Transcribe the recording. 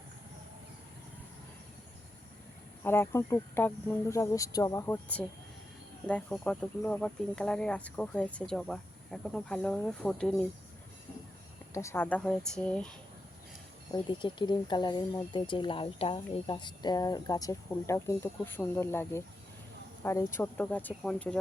আর এখন টুকটাক বন্ধুরা বেশ জবা হচ্ছে। দেখো কতগুলো আবার পিঙ্ক কালারের আজকেও হয়েছে জবা, এখনও ভালোভাবে ফোটেনি। একটা সাদা হয়েছে, ওইদিকে ক্রিম কালারের মধ্যে যে লালটা, এই গাছের ফুলটাও কিন্তু খুব সুন্দর লাগে। আর এই ছোট্ট গাছে পঞ্চজবা।